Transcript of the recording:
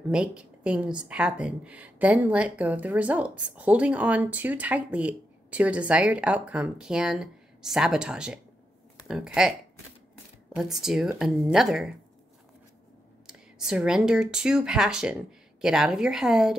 Make things happen. Then let go of the results. Holding on too tightly to a desired outcome can sabotage it. Okay, let's do another. Surrender to passion. Get out of your head.